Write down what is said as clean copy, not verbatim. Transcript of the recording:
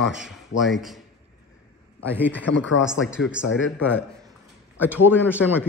Gosh, like, I hate to come across like too excited, but I totally understand why